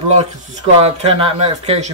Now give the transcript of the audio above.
Like and subscribe, turn that notification